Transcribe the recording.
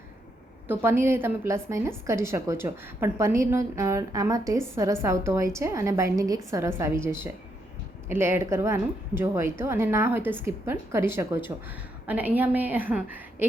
તો પનીર એ તમે plus minus કરી શકો છો, પણ પનીરનો આમાં ટેસ્ટ સરસ આવતો હોય છે અને બાઇન્ડિંગ એક સરસ આવી જશે, એટલે એડ કરવાનું જો હોય તો, અને ના હોય તો સ્કીપ પણ કરી શકો છો. અને અહીંયા મેં એક